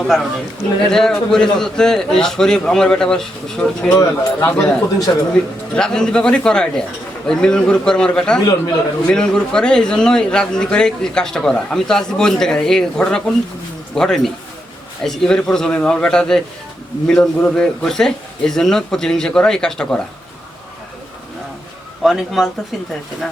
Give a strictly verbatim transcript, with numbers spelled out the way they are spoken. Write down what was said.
কারণে? এটা করেছে হচ্ছে এই শরীফ, আমার বেটা আবার শরীফ রাজনীতি ব্যাপারই করা, এটা ওই মিলন গ্রুপ করে আমার বেটা, মিলন গ্রুপ করে, এই জন্য রাজনীতি করে এই কাজটা করা। আমি তো আজকে বোন থেকে এই ঘটনা কোন ঘটেনি, এই- এবারে প্রথমে আমার বেটা যে মিলন গ্রুপে করছে, এই জন্য প্রতিহিংসা করা, এই কাজটা করা। অনেক মাল তো চিন্তা হয়েছে না।